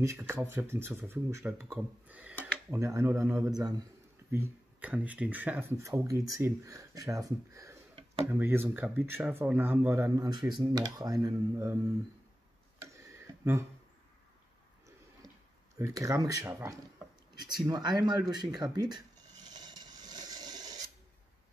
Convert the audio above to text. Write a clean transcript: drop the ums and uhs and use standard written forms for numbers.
Nicht gekauft, ich habe den zur Verfügung gestellt bekommen. Und der eine oder andere wird sagen, wie kann ich den schärfen? VG10 schärfen. Dann haben wir hier so einen Karbidschärfer und da haben wir dann anschließend noch einen Keramikschärfer. Ich ziehe nur einmal durch den Karbid.